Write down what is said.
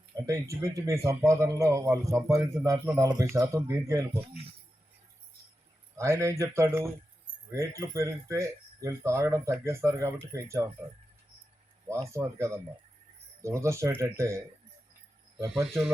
అంటే ఇంచుమించు మీ సంపాదనలో వాళ్ళు సంపాదించిన దాంట్లో 40% దీనికే వెళ్ళిపోతుంది. ఆయన ఏం చెప్తాడు? రేట్లు పెరిగితే వీళ్ళు తాగడం తగ్గిస్తారు కాబట్టి పెంచామంటాడు. వాస్తవం అది కదమ్మా. దురదృష్టం ఏంటంటే ప్రపంచంలో.